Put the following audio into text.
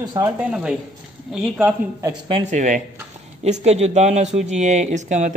Salt है ना भाई, ये काफ़ी एक्सपेंसिव है। इसका जो दाना सूजी है इसका मतलब।